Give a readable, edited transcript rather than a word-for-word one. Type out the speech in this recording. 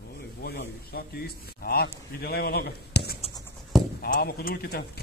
Dobro je bolje, ali štak je isto. Tako, ide leva noga. Amo kod Ulketa.